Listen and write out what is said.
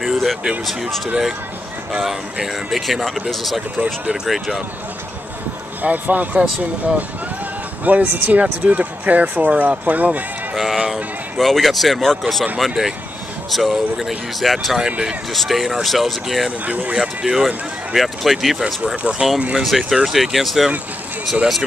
Knew that it was huge today, and they came out in a business-like approach and did a great job. All right, final question. What does the team have to do to prepare for Point Loma? Well, we got San Marcos on Monday, so we're going to use that time to just stay in ourselves again and do what we have to do, and we have to play defense. We're home Wednesday, Thursday against them, so that's going